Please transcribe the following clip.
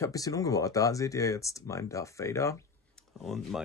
Ich habe ein bisschen umgebaut. Da seht ihr jetzt meinen Darth Vader und mein